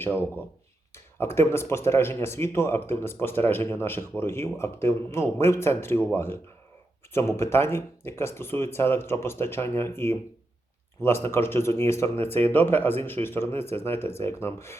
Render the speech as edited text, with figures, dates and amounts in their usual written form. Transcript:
Око. Активне спостереження світу, активне спостереження наших ворогів, ну, ми в центрі уваги в цьому питанні, яке стосується електропостачання. І, власне кажучи, з однієї сторони це є добре, а з іншої сторони, це, знаєте, це як нам